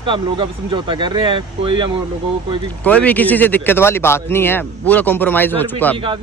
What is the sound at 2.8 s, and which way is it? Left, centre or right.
Speech, centre.